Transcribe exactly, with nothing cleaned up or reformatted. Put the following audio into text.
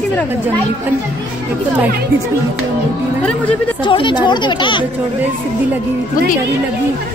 जंगलीपन, एक तो लाइट नहीं चल रही थी अंगूठी में। अरे मुझे भी तो छोड़ दे, छोड़ दे बेटा, छोड़ दे, छोड़ दे, सीधी लगी हुई थी बेचारी लगी।